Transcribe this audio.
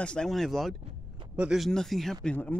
Last night when I vlogged, but there's nothing happening. I'm